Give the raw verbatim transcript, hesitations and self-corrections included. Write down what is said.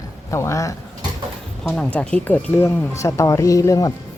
แต่ว่า พอหลังจากที่เกิดเรื่อง story เรื่องแบบ